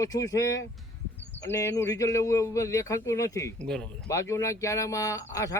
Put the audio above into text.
ઓછું છે અને એનું રિઝલ્ટ એવું એવું દેખાતું નથી. બાજુના ક્યારામાં આ.